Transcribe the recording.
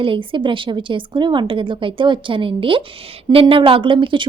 లేచి బ్రష్ అవి చేసుకుని వంటగదిలోకి అయితే వచ్చానండి. నిన్న వ్లాగ్లో మీకు